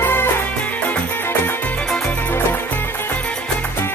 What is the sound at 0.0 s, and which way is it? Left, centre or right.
Music, left.